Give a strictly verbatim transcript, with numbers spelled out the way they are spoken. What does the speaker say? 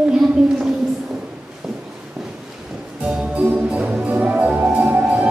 Happy or peaceful.